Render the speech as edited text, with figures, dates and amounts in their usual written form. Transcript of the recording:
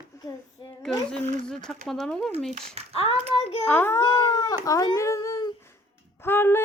Gözlüğümüz. Gözlüğümüzü takmadan olur mu hiç? Ama gözlüğümüzü. Aa, Almira'nın parlayan.